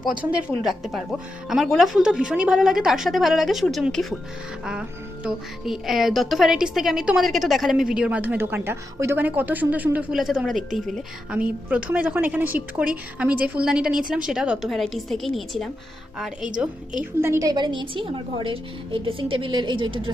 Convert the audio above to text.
পছন্দের ফুল রাখতে পারবো। আমার গোলাপ ফুল তো ভীষণই ভালো লাগে, তার সাথে ভালো লাগে সূর্যমুখী ফুল। তো এই দত্ত ভ্যারাইটিস থেকে আমি তোমাদেরকে তো দেখালাম এই ভিডিওর মাধ্যমে দোকানটা। ওই দোকানে কত সুন্দর সুন্দর ফুল আছে তোমরা দেখতেই পেলে। আমি প্রথমে যখন এখানে শিফট করি, আমি যে ফুলদানিটা নিয়েছিলাম সেটাও দত্ত ভ্যারাইটিস থেকেই নিয়েছিলাম। আর এই যে এই ফুলদানিটা এবারে নিয়েছি আমার ঘরের এই ড্রেসিং টেবিলের, এই যে।